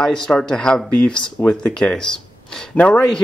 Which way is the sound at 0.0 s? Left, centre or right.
Centre.